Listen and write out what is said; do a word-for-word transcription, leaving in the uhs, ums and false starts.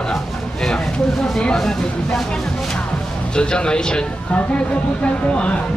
啦，哎呀，整箱来一千。好，开锅不干锅啊。